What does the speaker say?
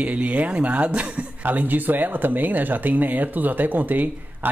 Ele é animado. Além disso, ela também, né, já tem netos, eu até contei.